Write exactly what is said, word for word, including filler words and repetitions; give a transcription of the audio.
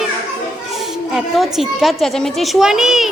এত চিৎকার চেঁচামেচি। সুয়ানি।